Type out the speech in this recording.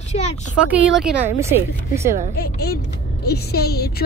The fuck are you looking at? Let me see. Let me see that. It say.